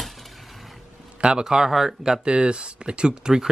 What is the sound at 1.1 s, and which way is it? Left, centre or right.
Speech, right.